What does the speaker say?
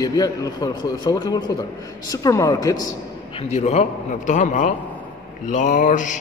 يبيع الفواكه والخضر. Supermarkets حنديروها نربطوها مع large.